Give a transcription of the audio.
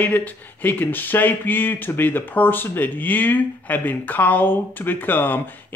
It. He can shape you to be the person that you have been called to become.